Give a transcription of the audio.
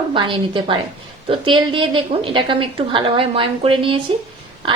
বানিয়ে নিতে পারেন। তো তেল দিয়ে দেখুন এটাকে আমি একটু ভালোভাবে ময়াম করে নিয়েছি। আর